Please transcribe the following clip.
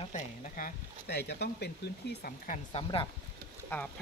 แต่นะคะ แต่จะต้องเป็นพื้นที่สำคัญสำหรับ